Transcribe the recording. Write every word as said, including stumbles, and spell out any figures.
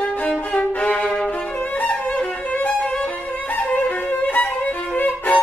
(no speech)